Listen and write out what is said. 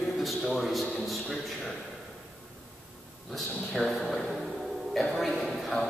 The stories in Scripture, listen carefully. Every encounter.